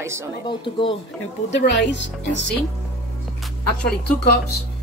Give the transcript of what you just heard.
Rice on it. I'm about to go and put the rice and see. Actually 2 cups.